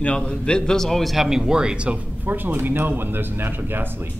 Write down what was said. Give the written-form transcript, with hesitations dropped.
Those always have me worried. So fortunately, we know when there's a natural gas leak.